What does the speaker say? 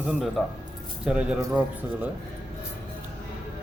ഉണ്ട് കേട്ടോ, ചെറിയ ചെറിയ ഡ്രോപ്സുകൾ.